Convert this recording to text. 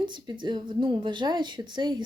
В принципі, ну, вважають, що це.